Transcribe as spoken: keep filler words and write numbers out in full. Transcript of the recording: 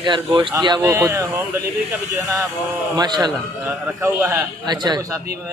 घर गोश्त या वो खुद होम डिलीवरी का भी जो है ना वो माशाल्लाह रखा हुआ है। अच्छा। कोई साथी।